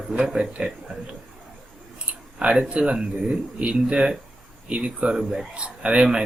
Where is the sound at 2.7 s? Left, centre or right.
Right.